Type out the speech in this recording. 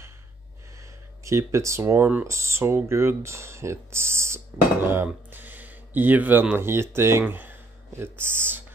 Keep it warm so good. It's even heating. It's